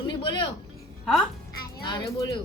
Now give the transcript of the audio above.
નહીં બોલ્યો. હા. અરે બોલ્યો.